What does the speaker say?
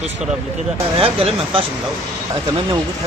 تذكر قبل كده. ايهاب جلال ما ينفعش من الأول. أتمنى وجود.